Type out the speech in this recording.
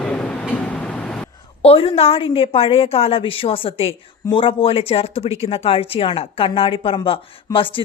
ഒരു നാടിന്റെ പഴയകാല വിശ്വാസത്തെ മുറ പോലെ ചേർത്ത് പിടിക്കുന്ന കാഴ്ചയാണ് കണ്ണാടിപ്പറമ്പ് മസ്ജിദ്.